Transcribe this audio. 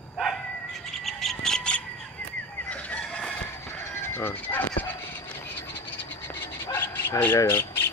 Ah. Ja.